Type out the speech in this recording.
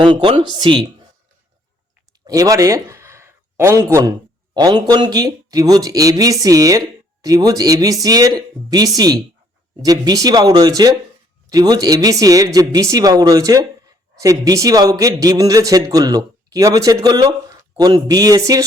কোণ সি। এবারে অঙ্কন। অঙ্কন কি? ত্রিভুজ এবিসি এর বিসি, যে বিসি বাহু রয়েছে, ত্রিভুজ এবিসি এর যে বিসি বাহু রয়েছে, সেই বিসি বাহুকে ডি বিন্দুতে ছেদ করলো। কীভাবে ছেদ করলো? কোণ বিএসির।